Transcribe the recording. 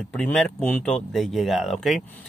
Primer punto de llegada, ¿ok?